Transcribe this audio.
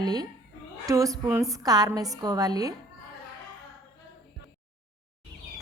2 spoons కారం వేసుకోవాలి.